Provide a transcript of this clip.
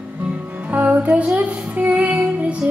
How does it feel? Is